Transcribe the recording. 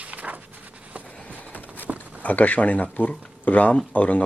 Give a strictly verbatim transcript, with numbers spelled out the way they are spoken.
Akashvani Nagpur, Ram Aurangabad.